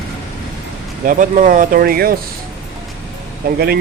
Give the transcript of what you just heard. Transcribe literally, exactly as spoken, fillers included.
Dapat mga Attorney Girls, tanggalin.